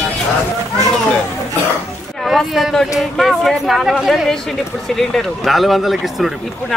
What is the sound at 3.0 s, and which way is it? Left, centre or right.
Speech, centre.